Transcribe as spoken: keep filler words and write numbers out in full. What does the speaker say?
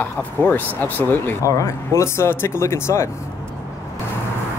Of course, absolutely. All right. Well, let's uh, take a look inside.